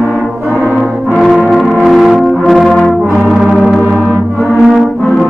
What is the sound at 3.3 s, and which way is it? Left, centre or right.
Gong, centre.